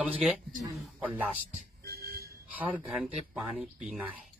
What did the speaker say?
समझ गए? और लास्ट, हर घंटे पानी पीना है।